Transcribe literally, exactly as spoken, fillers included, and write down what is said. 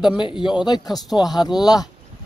Dambe iyo oday kastoo hadla.